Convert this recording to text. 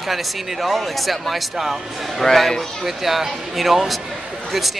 Kind of seen it all except my style. Right. A guy with you know, good.